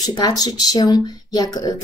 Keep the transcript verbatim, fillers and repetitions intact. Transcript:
Przypatrzyć się, jak